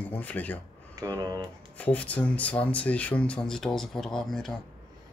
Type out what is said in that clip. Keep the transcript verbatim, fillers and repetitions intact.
Grundfläche? Keine Ahnung. fünfzehn, zwanzig, fünfundzwanzigtausend Quadratmeter.